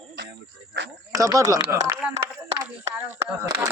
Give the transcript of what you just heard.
చప్పట్లు.